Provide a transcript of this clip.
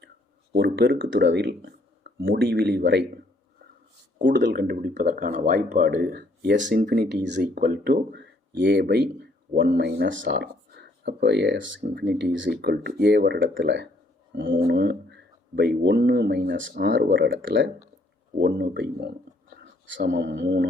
ஒரு பெருக்கு தொடரில் முடிவிலி வரை கூடுதல் கண்டுபிடிப்பதற்கான வாய்ப்பாடு S infinity is equal to A by 1 minus R. அப்போ S infinity is equal to A வர இடத்துல 3 by 1 minus R வர இடத்துல 1 பை 3 சமம் 3.